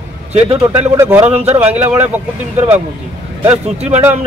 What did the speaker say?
ସେଠୁ ଟୋଟାଲି ଗୋଟେ ଘର ସଂସାର ଭାଙ୍ଗିଲା ଭଳିଆ ପ୍ରକୃତି ଭିତରେ ଭାଙ୍ଗୁଛି। ସ୍ତୁତି ମ୍ୟାଡ଼ାମ।